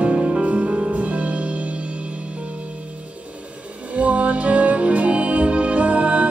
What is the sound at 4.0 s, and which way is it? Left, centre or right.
Music, right.